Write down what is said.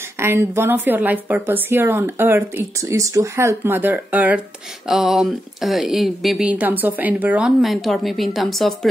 And one of your life purpose here on earth is to help Mother Earth, maybe in terms of environment or maybe in terms of